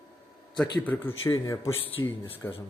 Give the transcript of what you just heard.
Такі приключення постійні, скажімо.